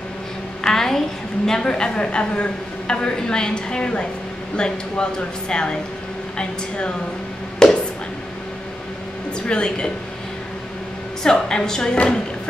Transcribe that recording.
I have never, ever, ever, ever in my entire life liked Waldorf salad until this one. It's really good. So I will show you how to make it.